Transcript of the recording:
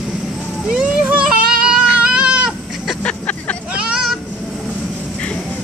Yeehaw!